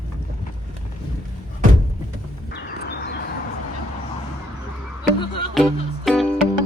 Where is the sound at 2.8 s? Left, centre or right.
Left.